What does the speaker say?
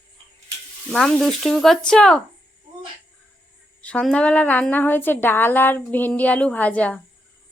মাম দুষ্টুমি করছো? সন্ধ্যাবেলা রান্না হয়েছে ডাল আর ভেন্ডি আলু ভাজা।